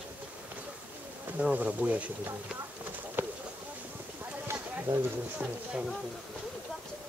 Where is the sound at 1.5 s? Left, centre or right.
Right.